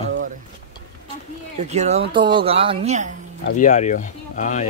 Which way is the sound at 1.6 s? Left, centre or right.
Right.